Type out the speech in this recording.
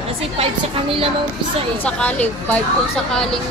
Kasi 5 sa kanila maumpisa eh. Kung sakaling 5, kung sakaling.